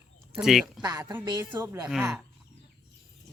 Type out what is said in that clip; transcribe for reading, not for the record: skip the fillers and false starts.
ทั้ง จิก เหลือกตาทั้งเบซุปเลยค่ะ